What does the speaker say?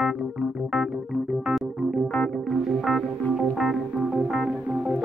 (no speech)